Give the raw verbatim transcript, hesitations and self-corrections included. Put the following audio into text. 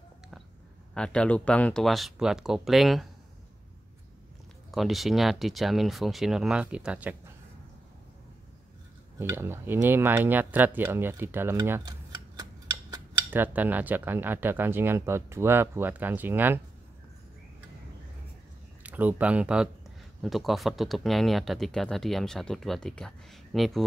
Ada lubang tuas buat kopling. Kondisinya dijamin fungsi normal, kita cek. Iya Om ya. Ini mainnya drat ya Om ya, di dalamnya drat dan aja kan ada kancingan baut dua buat kancingan. Lubang baut untuk cover tutupnya ini ada tiga tadi ya, satu dua tiga. Ini buat.